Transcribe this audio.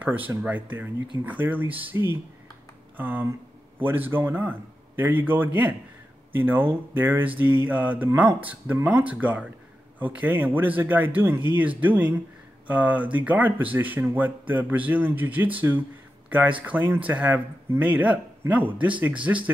Person right there, and you can clearly see what is going on. There you go again. You know, there is the mount guard. Okay, and what is the guy doing? He is doing the guard position, what the Brazilian Jiu-Jitsu guys claim to have made up. No, this existed.